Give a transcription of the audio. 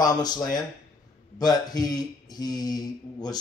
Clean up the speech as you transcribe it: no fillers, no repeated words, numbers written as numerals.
Promised land, but he was